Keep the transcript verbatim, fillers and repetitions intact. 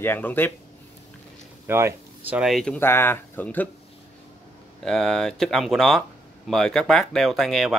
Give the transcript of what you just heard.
Gian đón tiếp. Rồi, sau đây chúng ta thưởng thức uh, chất âm của nó. Mời các bác đeo tai nghe vào.